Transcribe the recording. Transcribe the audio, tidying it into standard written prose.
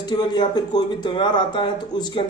Festival या फिर कोई भी त्योहार आता है तो उसके अंदर।